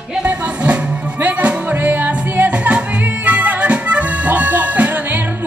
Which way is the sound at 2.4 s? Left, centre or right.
Right.